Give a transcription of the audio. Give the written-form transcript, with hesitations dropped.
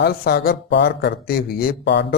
सागर पार करते हुए पांडव।